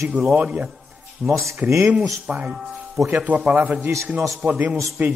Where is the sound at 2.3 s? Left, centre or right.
Right.